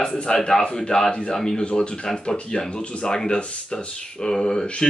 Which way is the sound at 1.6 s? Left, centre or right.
Left.